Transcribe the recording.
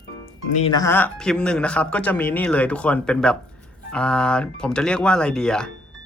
นี่นะฮะพิมพ์หนึ่งนะครับก็จะมีนี่เลยทุกคนเป็นแบบ ผมจะเรียกว่าอะไรเดีย